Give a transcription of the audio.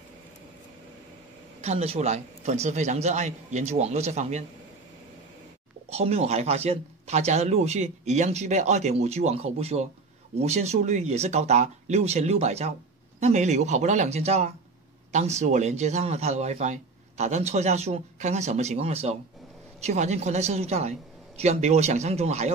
看得出来，粉丝非常热爱研究网络这方面。后面我还发现，他家的路由器一样具备2.5G 网口不说，无线速率也是高达6600兆，那没理由跑不到2000兆啊！当时我连接上了他的 WiFi，打算测下速看看什么情况的时候，却发现宽带测速下来，居然比我想象中的还要。